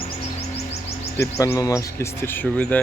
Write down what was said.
53 মাস কিস্তির সুবিধা।